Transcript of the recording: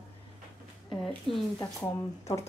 I taką tortą.